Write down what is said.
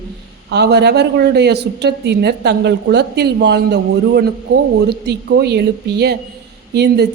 அவரவர்களுடைய சுற்றத்தினர் தங்கள் குலத்தில் வாழ்ந்த ஒருவனுக்கோ ஒருத்திக்கோ எழுப்பிய இந்த.